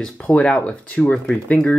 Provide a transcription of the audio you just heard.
Just pull it out with 2 or 3 fingers.